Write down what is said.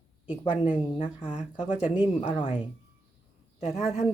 อีกวันหนึ่งนะคะเขาก็จะนิ่มอร่อย แต่ถ้าท่าน